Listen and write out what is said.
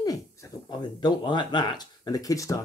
I said, I don't like that. And the kids start.